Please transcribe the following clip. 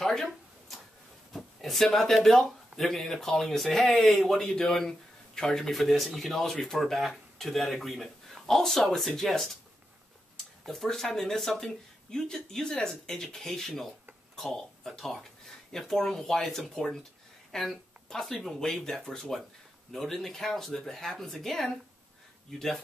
Charge them and send out that bill, they're going to end up calling you and say, hey, what are you doing charging me for this? And you can always refer back to that agreement. Also, I would suggest the first time they miss something, you just use it as an educational call, a talk. Inform them why it's important and possibly even waive that first one. Note it in the account so that if it happens again, you definitely